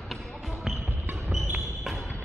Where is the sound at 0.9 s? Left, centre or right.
Right.